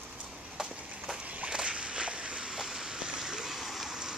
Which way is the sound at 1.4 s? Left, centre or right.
Right.